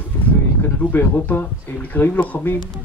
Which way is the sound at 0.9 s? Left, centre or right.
Left.